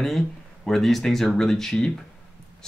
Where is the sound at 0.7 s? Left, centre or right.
Centre.